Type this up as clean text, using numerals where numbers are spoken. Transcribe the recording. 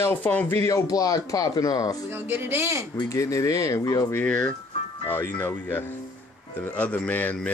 Cell phone video blog popping off. We gonna get it in. We getting it in. We over here. Oh, you know, we got the other man.